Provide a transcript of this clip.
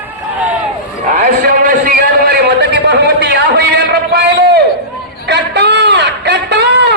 ఆశామాషి గారు మరి మొదటి బహుమతి 50,000 రూపాయలు. కట్టా కట్టా.